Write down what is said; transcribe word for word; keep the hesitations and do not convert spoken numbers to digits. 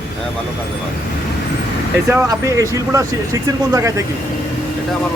হ্যাঁ, ভালো কাজে হয়। এছাড়াও আপনি এই শিল্পটা শি- শিখছেন কোন জায়গায় থেকে? এটা আমার।